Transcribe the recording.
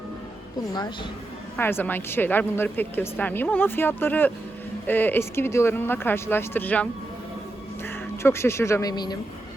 Bunlar her zamanki şeyler. Bunları pek göstermeyeyim ama fiyatları eski videolarımla karşılaştıracağım. Çok şaşıracağım eminim.